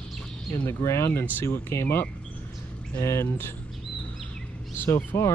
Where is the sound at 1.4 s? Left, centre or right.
Left.